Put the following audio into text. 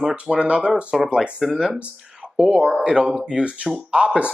To one another, sort of like synonyms, or it'll use two opposite.